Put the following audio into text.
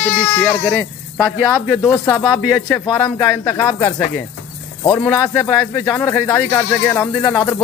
भी शेयर करें ताकि आपके दोस्त साहब आप भी अच्छे फार्म का इंतखाब कर सकें और मुनासिब प्राइस पे जानवर ख़रीदारी कर सकें। अल्हम्दुलिल्लाह नादर।